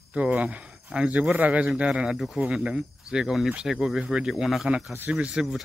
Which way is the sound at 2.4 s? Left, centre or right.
Centre.